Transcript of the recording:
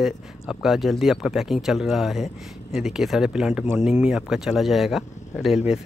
आपका जल्दी आपका पैकिंग चल रहा है। ये देखिए सारे प्लांट मॉर्निंग में आपका चला जाएगा रेलवे से।